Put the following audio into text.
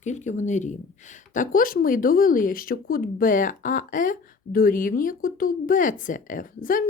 Оскільки вони рівні. Також ми довели, що кут BAE дорівнює куту BCF.